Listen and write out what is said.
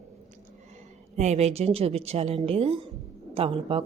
నైవేద్యం చూపించాలండి. తమలపాకు.